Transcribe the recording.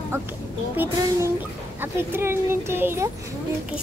Okay, അപ്പോൾ ഇത്ര video നിങ്ങൾക്ക്.